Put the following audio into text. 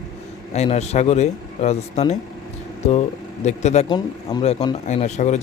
আয়নার সাগরে, রাজস্থানে। তো দেখতে থাকুন, আমরা এখন আয়নার সাগরে।